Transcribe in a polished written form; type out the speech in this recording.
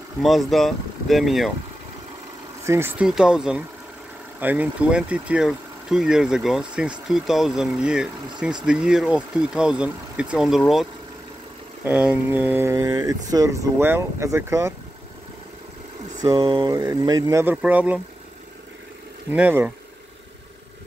Mazda Demio. Since 2000, I mean 22 years ago, since 2000 year, since the year of 2000, it's on the road, and it serves well as a car. So it made never problem, never.